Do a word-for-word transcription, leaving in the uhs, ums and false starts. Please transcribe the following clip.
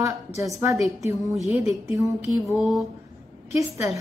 जज्बा देखती हूँ, ये देखती हूँ कि वो किस तरह।